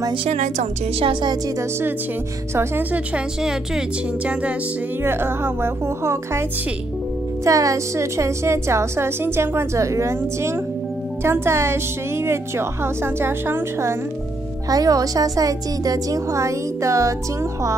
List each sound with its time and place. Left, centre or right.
5.0 s a woman's voice: right
7.4 s a woman's voice: right
14.7 s a woman's voice: right